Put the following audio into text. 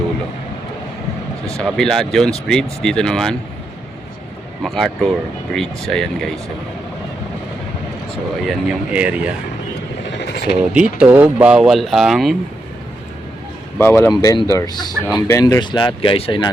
Dulo. So sa kabila, Jones Bridge, dito naman MacArthur Bridge. Ayan guys. So ayan yung area. So dito bawal ang vendors. Ang vendors lahat guys ay.